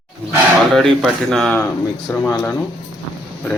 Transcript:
Already పట్టిన మిశ్రమాలను.